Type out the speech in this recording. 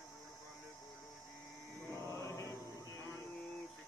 بول بالے بولو جی۔ واہگرو۔ سکھاں نوں۔